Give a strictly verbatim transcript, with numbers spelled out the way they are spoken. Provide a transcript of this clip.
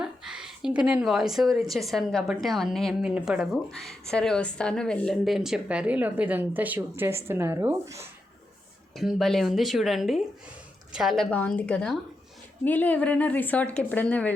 ఇంకా నేను voice over ఇచ్చేసాను కాబట్టి అవన్నీ ఏం వినపడవు. సరే వస్తాను వెళ్ళండి అని చెప్పారు. ఈ లోపు ఇదంతా షూట్ చేస్తున్నారు. భలే ఉంది చూడండి, చాలా బాగుంది కదా. మీలో ఎవరైనా రిసార్ట్కి ఎప్పుడైనా.